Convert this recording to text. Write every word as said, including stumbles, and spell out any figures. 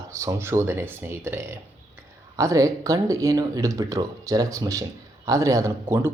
ಸಂಶೋಧನೆ ಸ್ನೇಹಿತರೆ. ಆದರೆ ಕಂಡು ಏನು ಹಿಡಿದ್ಬಿಟ್ರು ಜೆರಾಕ್ಸ್ ಮಷಿನ್, ಆದರೆ ಅದನ್ನು ಕೊಂಡು.